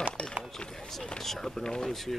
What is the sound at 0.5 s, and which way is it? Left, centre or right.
Speech, left.